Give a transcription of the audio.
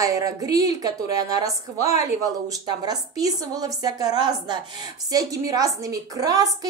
Аэрогриль, который она расхваливала, уж там расписывала всяко разно, всякими разными красками.